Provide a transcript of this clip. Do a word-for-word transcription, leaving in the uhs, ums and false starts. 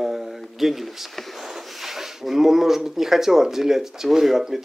гегелевской. Он, он, может быть, не хотел отделять теорию от